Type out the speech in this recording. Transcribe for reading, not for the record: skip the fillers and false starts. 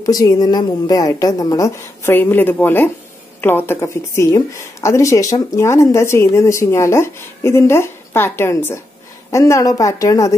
ചെയ്യുന്നതിന് മുമ്പേ ആയിട്ട് നമ്മൾ ഫ്രെയിമിൽ ഇതുപോലെ ക്ലോത്ത് ഒക്കെ ഫിക്സ് ചെയ്യും. അതിനുശേഷം ഞാൻ എന്താ ചെയ്യുന്നതെന്ന് വെച്ച് കഴിഞ്ഞാൽ ഇതിന്റെ പാറ്റേൺസ് എന്താണോ പാറ്റേൺ അത്.